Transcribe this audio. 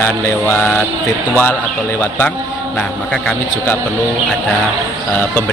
Lewat virtual atau lewat bank. Nah, maka kami juga perlu ada.